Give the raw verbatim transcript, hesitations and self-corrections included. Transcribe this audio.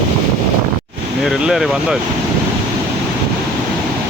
ನೀರು ಇಲ್ಲೇ ರೀ ಬಂದೋಯ್ತು.